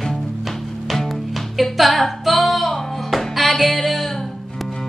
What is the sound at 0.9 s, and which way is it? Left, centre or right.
Music, centre.